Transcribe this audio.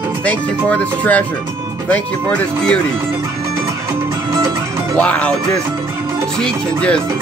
Thank you for this treasure. Thank you for this beauty. Wow, just, she can just